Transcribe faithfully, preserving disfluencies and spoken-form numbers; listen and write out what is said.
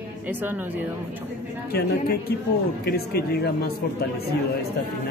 Eso nos ayudó mucho. Kiana, ¿qué equipo crees que llega más fortalecido a esta final?